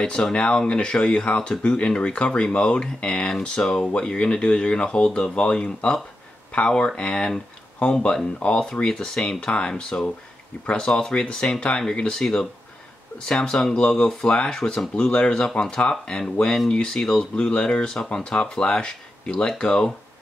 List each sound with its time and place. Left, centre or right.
0.0 s speech: centre